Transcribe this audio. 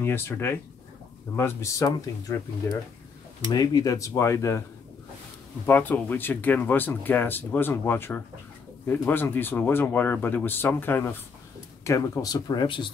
Yesterday, there must be something dripping there. Maybe that's why the bottle, which again wasn't gas, it wasn't water, it wasn't diesel, it wasn't water, but it was some kind of chemical. So perhaps it's